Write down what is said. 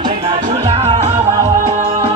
झूला।